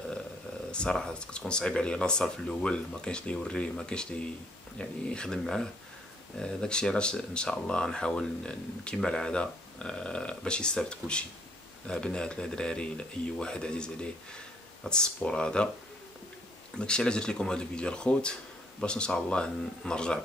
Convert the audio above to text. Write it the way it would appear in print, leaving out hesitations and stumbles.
صراحة كتكون صعيب عليه la salle في الأول، ما كاينش اللي يوريه، ما كاينش اللي يعني يخدم معاه. داكشي علاش ان شاء الله نحاول كما العادة باش يستافد كلشي، لا بنات لا دراري لا اي واحد عزيز عليه هاد ال sport هذا. داكشي علاش درت لكم هذا الفيديو الخوت، باش ان شاء الله نرجع.